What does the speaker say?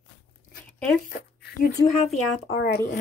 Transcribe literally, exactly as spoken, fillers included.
If you do have the app already and